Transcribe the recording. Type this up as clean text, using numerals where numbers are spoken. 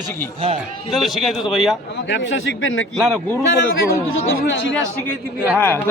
শিখি। হ্যাঁ, শিখাই তো ভাইয়া। ব্যবসা শিখবেন নাকি? না না, গরু বলে গরু। হ্যাঁ।